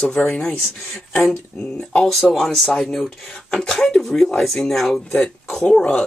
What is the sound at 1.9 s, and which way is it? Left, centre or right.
Speech, centre.